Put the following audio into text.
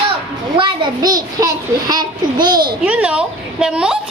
Look what a big cat we have today. You know, the most